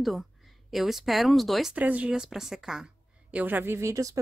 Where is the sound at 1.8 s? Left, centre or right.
Right.